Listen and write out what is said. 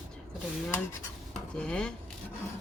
그러면 이제.